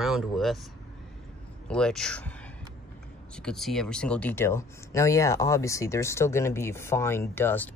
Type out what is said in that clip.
Around with, which, as you could see every single detail. Now, yeah, obviously, there's still going to be fine dust.